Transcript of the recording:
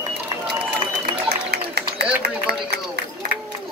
Everybody go.